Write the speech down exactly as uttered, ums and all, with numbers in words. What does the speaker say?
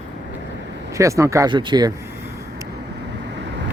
Чесно кажучи,